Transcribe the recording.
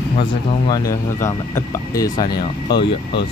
我是空管列车长的113年2月。